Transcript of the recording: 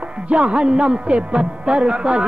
जहन्नम से बदतर सही।